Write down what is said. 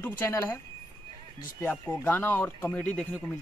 YouTube channel है जिसपे आपको गाना और कॉमेडी देखने को मिलता।